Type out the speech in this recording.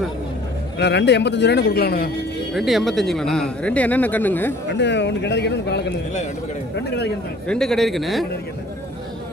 அண்ணா ரெண்டு 85 ரூபாய்னு கொடுக்கலாண்ணா. ரெண்டு 85ங்களாண்ணா? ரெண்டு என்னென்ன கண்ணுங்க? ரெண்டு ஒன்று கிடாரி கண்ணு, ஒன்று காலை கண்ணு. ரெண்டு கிடாரி கண்ணு. ரெண்டு கடை இருக்குண்ணே.